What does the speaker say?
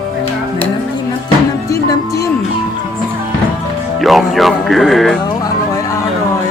ไหนน้ำจิ้มน้ำจิ้มน้ำจิ้มน้ำจิ้ม Yum yum good. อร่อยอร่อย.